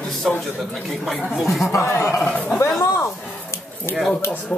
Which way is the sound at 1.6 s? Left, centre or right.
Left.